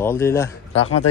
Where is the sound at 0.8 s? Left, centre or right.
Left.